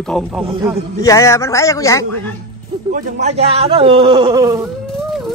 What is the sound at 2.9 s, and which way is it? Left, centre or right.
Speech, right.